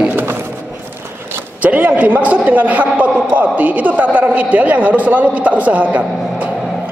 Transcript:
Jadi yang dimaksud dengan haqqa tuqati itu tataran ideal yang harus selalu kita usahakan.